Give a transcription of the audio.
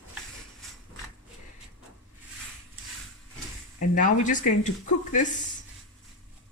And now we're just going to cook this.